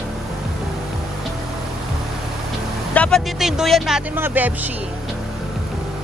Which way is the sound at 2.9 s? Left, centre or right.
Centre.